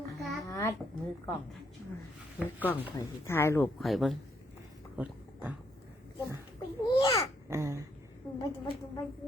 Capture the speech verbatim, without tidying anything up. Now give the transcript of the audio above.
อาดมือกล่อง มือกล่องข่อยสิถ่ายรูปข่อยเบิ่งกดเอา เนี่ย อ่า